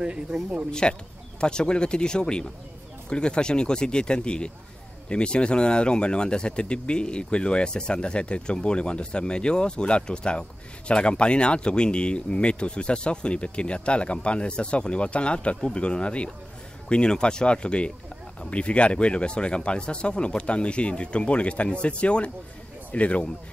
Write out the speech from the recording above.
I tromboni? Certo, faccio quello che ti dicevo prima, quello che facevano i cosiddetti antichi. L'emissione sono della tromba è 97 dB, quello è a 67 il trombone quando sta a medio oso, l'altro c'ha la campana in alto, quindi metto sui sassofoni perché in realtà la campana del sassofono volta in alto al pubblico non arriva. Quindi non faccio altro che amplificare quello che sono le campane del sassofono, portandomi vicino il trombone che sta in sezione e le trombe.